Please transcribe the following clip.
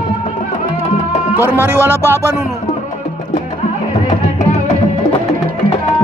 Kor Mari wala Baba Nunu.